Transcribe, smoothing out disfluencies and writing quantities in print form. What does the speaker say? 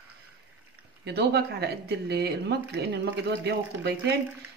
يا دوبك على قد المج، لأن المج دوت بياخد كوبايتين.